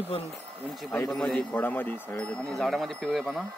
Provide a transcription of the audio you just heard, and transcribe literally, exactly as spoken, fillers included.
पण उंची पण हाईटमध्ये, खोडामध्ये, सगळ्या. आणि झाडामध्ये पिवळेपणा.